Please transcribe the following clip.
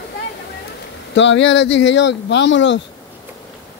Todavía les dije yo, vámonos.